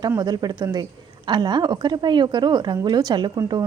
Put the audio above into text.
మొదలు పెడుతుంది. అలా ఒకరిపై ఒకరు రంగులు చల్లుకుంటూ.